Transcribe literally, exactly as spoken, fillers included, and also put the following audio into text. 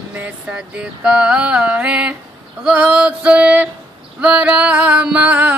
मैं सदका है गौसुल वरा।